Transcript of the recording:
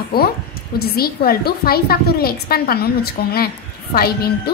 அப்போது which is equal to 5 factorial expand பண்ணணும்னு வச்சுக்கோங்களேன். 5 into